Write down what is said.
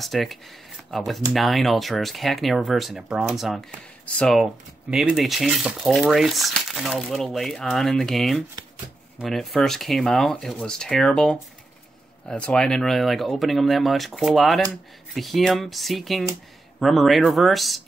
With 9 Ultra Rares, Cacnea Reverse, and a Bronzong. So maybe they changed the pull rates, you know, a little late on in the game. When it first came out, it was terrible. That's why I didn't really like opening them that much. Quilladin, Beheeyem, Seeking, Remoraid Reverse,